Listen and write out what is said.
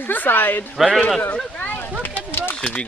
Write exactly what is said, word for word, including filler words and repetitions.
Side. Right or left? Should we